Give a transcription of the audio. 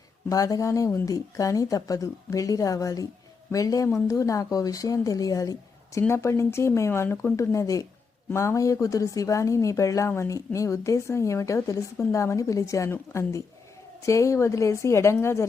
బాధగానే ఉంది, కానీ తప్పదు, వెళ్ళి రావాలి. వెళ్లే ముందు నాకో విషయం తెలియాలి. చిన్నప్పటి నుంచి మేము అనుకుంటున్నదే మామయ్య కూతురు శివాని నీ పెళ్ళామని. నీ ఉద్దేశం ఏమిటో తెలుసుకుందామని పిలిచాను అంది. చేయి వదిలేసి ఎడంగా.